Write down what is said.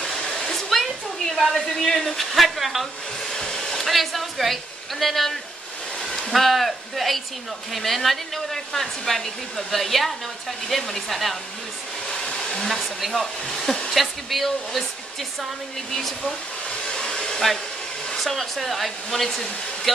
It's weird talking about this with you in the background. Anyway, so that was great. And then the A-team lot came in, and I didn't know whether I fancied Bradley Cooper, but yeah, no, I totally did when he sat down. He was massively hot. Jessica Biel was disarmingly beautiful. Like, so much so that I wanted to go.